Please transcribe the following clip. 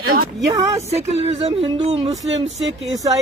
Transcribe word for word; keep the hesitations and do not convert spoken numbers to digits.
यहाँ सेकुलरिज्म, हिंदू, मुस्लिम, सिख, ईसाई।